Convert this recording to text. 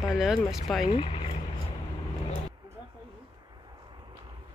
Trabalhando, mais painho.